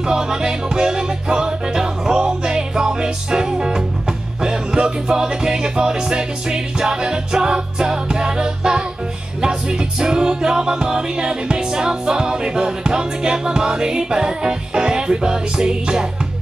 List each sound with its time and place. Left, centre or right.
0.1 s music: centre